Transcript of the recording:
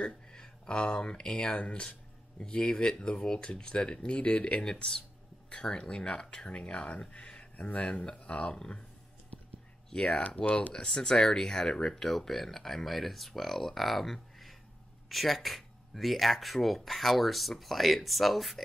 And gave it the voltage that it needed, and it's currently not turning on. And then, yeah, well, since I already had it ripped open, I might as well check the actual power supply itself.